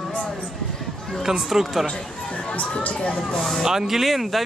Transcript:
Конструктора. Ангелин, да.